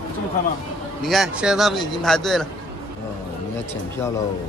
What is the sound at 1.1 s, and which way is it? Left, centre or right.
Speech, centre.